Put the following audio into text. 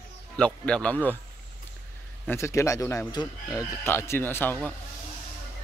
Lộc đẹp lắm rồi. Em thiết kế lại chỗ này một chút, thả chim ra sau các bác.